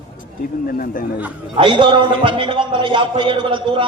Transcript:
Tiffin తిన్నంత. ఐదో round 1250 అడుగుల దూరం.